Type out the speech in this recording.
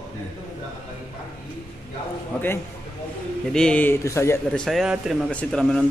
Oke. Jadi itu saja dari saya. Terima kasih telah menonton.